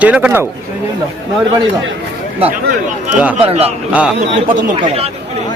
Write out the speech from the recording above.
ചെയിനൊക്കെ ഉണ്ടാവും. എന്നാ ഒരു പണി ഇതാ. എന്നാ, പറയണ്ട. 31 റുപ്യ.